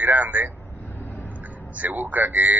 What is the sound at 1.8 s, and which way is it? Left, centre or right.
Speech, right.